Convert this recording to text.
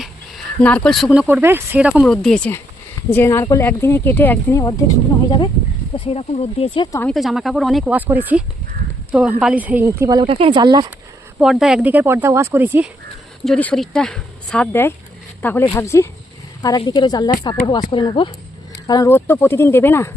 নারকল শুকনো করবে সেই রকম রোদ দিয়েছে, যে নারকল একদিনে কেটে একদিনে অর্ধেক শুকনো হয়ে যাবে, তো সেই রকম রোদ দিয়েছে। তো আমি তো জামা কাপড় অনেক ওয়াশ করেছি, তো বালিশ এই কী বলে ওটাকে, জানলার পর্দা, একদিকের পর্দা ওয়াশ করেছি। যদি শরীরটা সাথ দেয় তাহলে ভাবছি আর একদিকেরও জানলার কাপড় ওয়াশ করে নেবো, কারণ রোদ তো প্রতিদিন দেবে না।